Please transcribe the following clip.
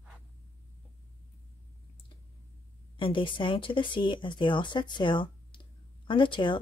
And they sang to the sea as they all set sail on the tail.